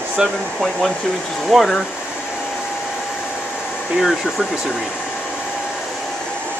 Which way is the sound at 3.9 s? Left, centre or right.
Centre.